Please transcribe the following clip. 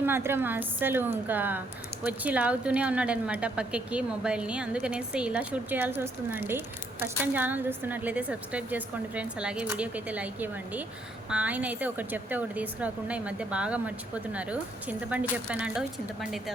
మాత్రం అస్సలు ఇంకా వచ్చి లాగుతూనే ఉన్నాడనమాట పక్కకి మొబైల్ని. అందుకనేసి ఇలా షూట్ చేయాల్సి వస్తుందండి. First time channel చూస్తున్నట్లయితే సబ్స్క్రైబ్ చేసుకోండి ఫ్రెండ్స్. అలాగే వీడియోకి అయితే లైక్ ఇవ్వండి. మా ఆయన అయితే ఒకటి చెప్తే ఒకటి తీసుకురాకుండా ఈ మధ్య బాగా మర్చిపోతున్నారు. చింతపండు చెప్పానండో, చింతపండు అయితే.